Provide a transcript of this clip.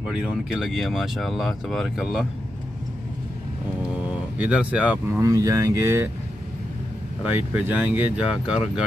बड़ी रौनकें लगी है माशाअल्लाह तबारकल्लाह। और इधर से आप हम जाएंगे, राइट पे जाएंगे, जाकर।